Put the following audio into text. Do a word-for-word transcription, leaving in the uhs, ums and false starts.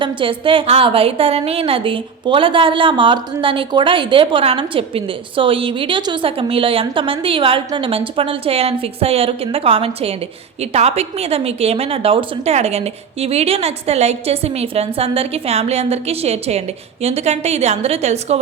చేస్తే ఆ వైతరణి నది పూలదారిలా మారుతుందని కూడా ఇదే పురాణం చెప్పింది. సో ఈ వీడియో చూసాక మీలో ఎంతమంది ఇవాళ నుండి మంచి పనులు చేయాలని ఫిక్స్ అయ్యారు కింద కామెంట్ చేయండి. ఈ టాపిక్ మీద మీకు ఏమైనా డౌట్స్ ఉంటే అడగండి. ఈ వీడియో నచ్చితే లైక్ చేసి మీ ఫ్రెండ్స్ అందరికీ, ఫ్యామిలీ అందరికీ షేర్ చేయండి. ఎందుకంటే ఇది అందరూ తెలుసుకో.